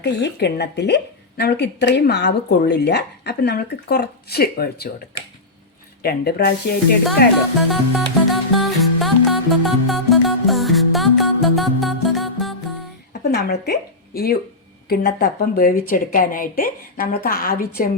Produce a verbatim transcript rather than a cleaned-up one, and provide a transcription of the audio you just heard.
ഈ കിണ്ണത്തിൽ നമ്മൾക്ക് ഇത്രയും മാവ് കൊള്ളില്ല. അപ്പം നമ്മൾക്ക് കുറച്ച് ഒഴിച്ചു കൊടുക്കാം. രണ്ട് പ്രാവശ്യമായിട്ട് എടുക്കാമല്ലോ. അപ്പം നമ്മൾക്ക് ഈ കിണ്ണത്തപ്പം വേവിച്ചെടുക്കാനായിട്ട് നമ്മൾക്ക് ആവിച്ചെമ്പ്.